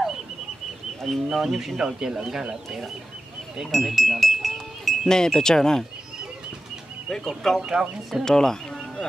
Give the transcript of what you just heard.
Nó nhúc xin đầu chơi lợn cái là bé là bé cái bé chị nó là. Nè bé chờ nè. Bé cột trâu. Cột trâu là.